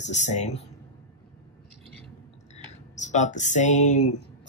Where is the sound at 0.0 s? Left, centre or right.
Left.